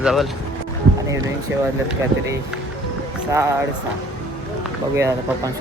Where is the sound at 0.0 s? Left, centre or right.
Centre.